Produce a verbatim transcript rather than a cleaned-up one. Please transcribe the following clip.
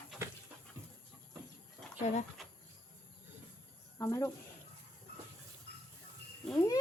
ใช่ไหม เอาไหมลูก